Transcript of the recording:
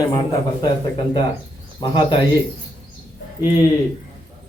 ಮಾಡ್ತಾ ಬರ್ತಾ ಇರ್ತಕ್ಕಂಥ ಮಹಾತಾಯಿ ಈ.